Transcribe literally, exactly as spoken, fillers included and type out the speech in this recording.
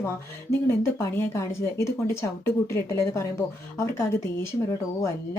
നിങ്ങൾ എന്ത് പണിയായി കാണിച്ചത്, ഇത് കൊണ്ട് ചവിട്ടുകൂട്ടിലിട്ടല്ലേ എന്ന് പറയുമ്പോൾ അവർക്കാകെ ദേഷ്യം വരും കേട്ടോ. ഓ അല്ല.